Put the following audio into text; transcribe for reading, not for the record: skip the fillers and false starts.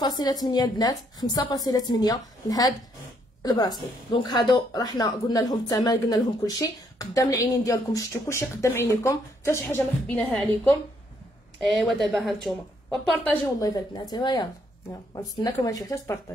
فاصلة 8 البنات، 5.8 لهاد ال bracelet. donc هادو رحنا قلنا لهم الثمن، قلنا لهم كلشي قدام العينين ديالكم، شفتوا كلشي قدام عينيكم، حتى شي حاجة ما خبيناها عليكم. ايوا دابا ها نتوما و partagez ال live البنات. ايوا يلا يلا نستناكم هادشي حتى ت partager.